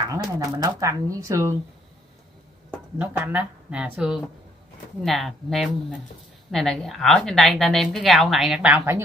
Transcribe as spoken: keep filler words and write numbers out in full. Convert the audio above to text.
Này là mình nấu canh với xương, nấu canh đó nè, xương nè, nêm nè. Này là ở trên đây người ta nêm cái rau này nè các bạn, phải như.